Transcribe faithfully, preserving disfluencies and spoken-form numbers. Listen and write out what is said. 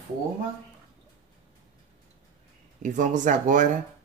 Forma. E vamos agora